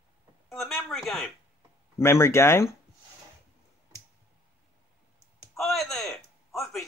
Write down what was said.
The memory game. Memory game. Hi there. I've been